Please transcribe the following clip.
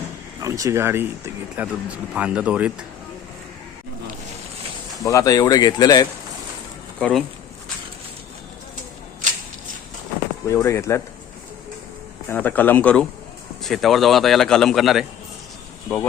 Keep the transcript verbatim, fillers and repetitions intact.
आमची गाडी इथे घेतल्या आता फांदा दोरीत. बघा, आता एवढे घेतलेले आहेत करून, एवढे घेतल्यात. त्यांना आता कलम करू. शेतावर जाऊन आता याला कलम करणार आहे. बघू.